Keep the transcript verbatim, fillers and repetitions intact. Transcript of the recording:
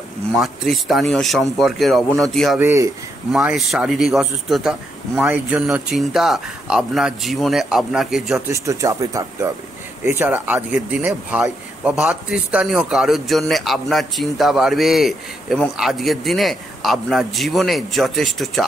মাতৃস্থানীয় সম্পর্কের অবনতি হবে। মায়ের শারীরিক অসুস্থতা, মায়ের জন্য চিন্তা, আপনার জীবনে আপনাকে যথেষ্ট চাপে থাকতে হবে। এছাড়া আজকের দিনে ভাই বা ভাতৃস্থানীয় কারোর জন্যে আপনার চিন্তা বাড়বে এবং আজকের দিনে আপনার জীবনে যথেষ্ট চাপ।